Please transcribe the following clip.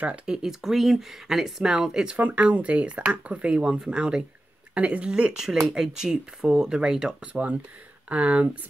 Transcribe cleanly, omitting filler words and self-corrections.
It is green and it smells, it's from Aldi. It's the Aqua V one from Aldi. And it is literally a dupe for the Radox one.